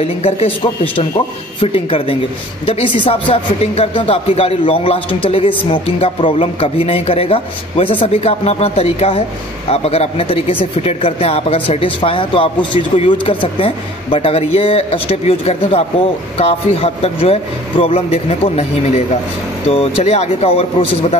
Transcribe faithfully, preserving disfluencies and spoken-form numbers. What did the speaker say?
Oiling करके इसको piston को फिटिंग कर देंगे। जब इस हिसाब से आप फिटिंग करते हैं तो आपकी गाड़ी लॉन्ग लास्टिंग चलेगी, स्मोकिंग का प्रॉब्लम कभी नहीं करेगा। वैसे सभी का अपना अपना तरीका है, आप अगर अपने तरीके से फिटेड करते हैं, आप अगर सेटिस्फाई हैं तो आप उस चीज़ को यूज कर सकते हैं, बट अगर ये स्टेप यूज करते हैं तो आपको काफ़ी हद तक जो है प्रॉब्लम देखने को नहीं मिलेगा। तो चलिए आगे का और प्रोसेस बता।